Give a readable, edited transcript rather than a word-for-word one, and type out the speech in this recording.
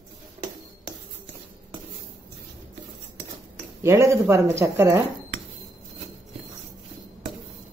இழகுது பாருங்க சர்க்கரை.